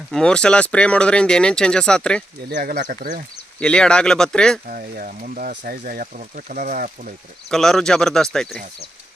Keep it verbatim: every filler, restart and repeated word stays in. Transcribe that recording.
ಮೂರ್ ಸಲ ಸ್ಪ್ರೇ ಮಾಡೋದ್ರಿಂದ ಏನೇನ್ ಚೇಂಜಸ್ ಆತ್ರಿ? ಎಲೆ ಆಗಲ್ಲ ಆಕತ್ರಿ. ಎಲಿ ಅಡಾಗ್ಲ ಬತ್ರಿ. ಮುಂದೆ ಸೈಜ್ ಎತ್ತರ ಬರ್ತದೆ, ಕಲರ್ ಫುಲ್ ಐತ್ರಿ. ಕಲರು ಜಬರ್ದಸ್ತ್ ಐತ್ರಿ. ಹಾಂ ಸರ್.